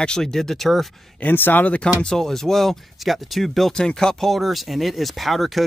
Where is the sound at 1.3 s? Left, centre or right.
Left.